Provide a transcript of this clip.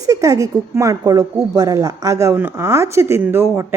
ಬೇಸಿಕ್ಕಾಗಿ cook ಮಾಡ್ಕೊಳ್ಳೋಕ್ಕೂ ಬರಲ್ಲ. ಆಗ ಅವನು ಆಚೆ ತಿಂದು ಹೊಟ್ಟೆ.